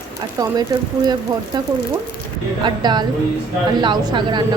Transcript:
আর টমেটোর পুরে ভর্তা করব, আর ডাল আর লাউ শাক রান্না।